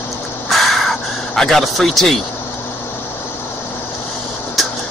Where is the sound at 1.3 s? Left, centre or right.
Centre.